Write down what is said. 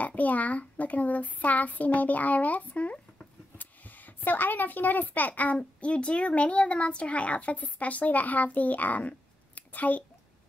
Yeah, looking a little sassy maybe, Iris, hmm? So I don't know if you noticed, but you do many of the Monster High outfits, especially that have the tight